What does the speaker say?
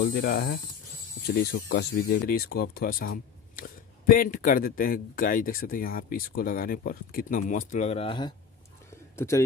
दे रहा है। अब चलिए इसको कस भी दे, इसको अब थोड़ा सा हम पेंट कर देते हैं गाइस। देख सकते हैं यहाँ पे इसको लगाने पर कितना मस्त लग रहा है। तो चलिए।